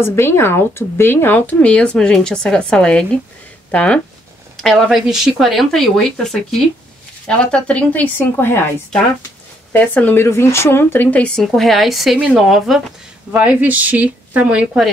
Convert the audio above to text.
Bem alto, bem alto mesmo, gente, essa leg, tá? Ela vai vestir 48, essa aqui. Ela tá R$ 35, tá? Peça número 21, R$ 35, semi-nova. Vai vestir tamanho 40.